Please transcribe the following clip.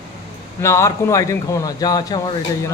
না, আর কোনো আইটেম খাবো না, যা আছে আমার এটাই।